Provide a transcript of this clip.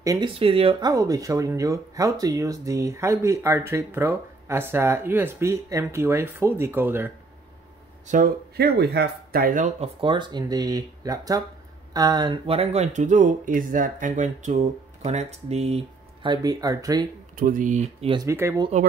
In this video, I will be showing you how to use the HiBy R3 Pro as a USB MQA full decoder. So here we have Tidal, of course, in the laptop, and what I'm going to do is that I'm going to connect the HiBy R3 to the USB cable over.